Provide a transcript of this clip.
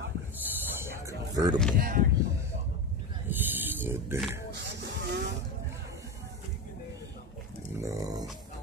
Convertible. No.